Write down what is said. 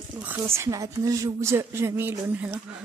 وخلص حنا عندنا جو جميل هنا.